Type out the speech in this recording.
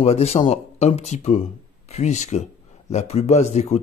On va descendre un petit peu, puisque la plus basse des côtés.